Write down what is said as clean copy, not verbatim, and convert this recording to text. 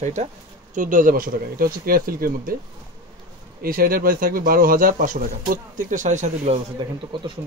শাড়িটা 14,500 টাকা। এটা হচ্ছে কেয়ার সিল্কের মধ্যে। এই শাড়িটার প্রাইস থাকবে 12,500 টাকা। প্রত্যেকটা শাড়ির সাথে ব্লাউজ আছে। দেখেন তো কত সুন্দর।